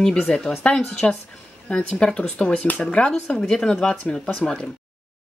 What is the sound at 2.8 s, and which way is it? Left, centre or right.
A woman's voice, centre.